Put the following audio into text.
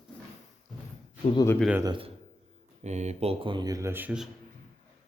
Burada da bir ədəd balkon yerləşir.